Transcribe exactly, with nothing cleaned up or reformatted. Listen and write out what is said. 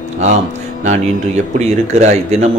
ஆம், நான் இன்று எப்படி இருக்கிறாய்? தினமும்.